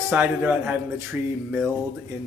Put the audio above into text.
Excited about having the tree milled in